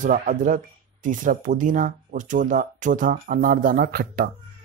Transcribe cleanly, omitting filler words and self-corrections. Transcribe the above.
दूसरा अदरक, तीसरा पुदीना और चौथा अनारदाना खट्टा।